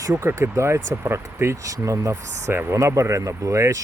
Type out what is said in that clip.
Щука кидається практично на все. Вона бере на блещ.